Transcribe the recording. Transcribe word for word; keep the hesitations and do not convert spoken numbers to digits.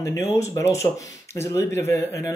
The nose, but also there's a little bit of a, an